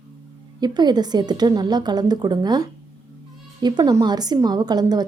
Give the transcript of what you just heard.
இப்போ இதை சேர்த்துட்டு நல்லா கலந்து கொடுங்க. இப்போ நம்ம அரிசி மாவு கலந்து.